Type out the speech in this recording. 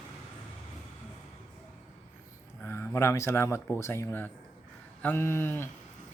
Maraming salamat po sa inyong lahat. Ang